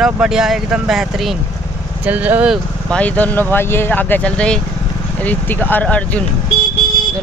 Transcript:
बढ़िया एकदम बेहतरीन चल रहे हो भाई, दोनों भाई ये आगे चल रहे, ऋतिक और अर्जुन।